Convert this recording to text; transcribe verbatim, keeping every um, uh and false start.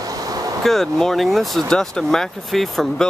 Good morning, this is Dustin McAfee from Bill.